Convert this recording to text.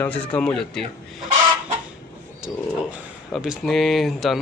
Chances कम हो जाती है। तो अब इसने दाना।